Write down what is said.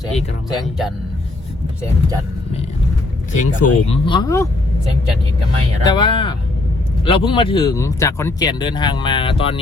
เอกมัย แสงจันทร์แสงจันทร์ แสงโสมอ๋อ แสงจันทร์เอกมัย แต่ว่าเราเพิ่งมาถึงจากขอนแก่นเดินทางมาตอน